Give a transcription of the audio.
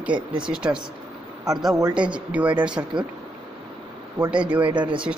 Resistors are the voltage divider circuit, voltage divider resistors.